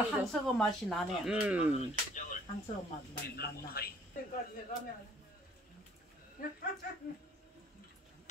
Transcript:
황석어 맛이 나네. 황석어 맛 나.